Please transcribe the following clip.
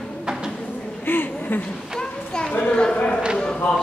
When the request was